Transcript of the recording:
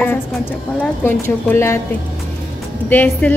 Esa es con chocolate. Con chocolate. De este